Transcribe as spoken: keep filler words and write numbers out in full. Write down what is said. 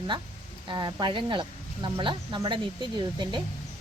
പഴങ്ങളും നമ്മൾ നമ്മുടെ നിത്യജീവിതത്തിന്റെ.